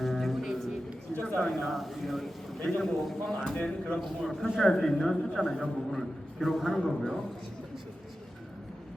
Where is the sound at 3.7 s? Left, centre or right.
Centre.